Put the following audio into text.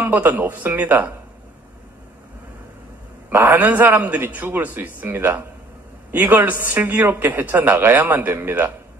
보다 높습니다. 많은 사람들이 죽을 수 있습니다. 이걸 슬기롭게 헤쳐나가야만 됩니다.